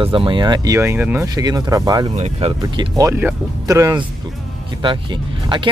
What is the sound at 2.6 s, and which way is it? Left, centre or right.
Speech, centre.